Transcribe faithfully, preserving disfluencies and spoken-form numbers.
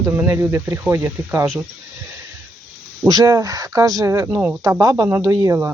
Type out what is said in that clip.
До мене люди приходять і кажуть, уже, каже, ну, та баба надоїла.